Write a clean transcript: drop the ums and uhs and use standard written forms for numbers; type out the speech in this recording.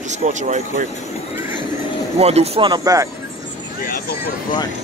The Scorcher right quick. You want to do front or back? Yeah, I'll go for the front.